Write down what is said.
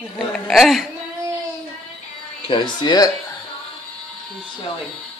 Can I see it? He's showing.